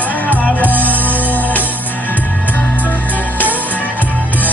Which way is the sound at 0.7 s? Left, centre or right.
Right.